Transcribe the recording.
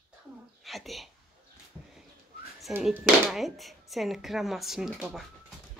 Tamam. Hadi. Sen ikna et. Seni kıramaz şimdi baba.